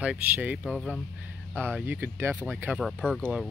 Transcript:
Type shape of them. You could definitely cover a pergola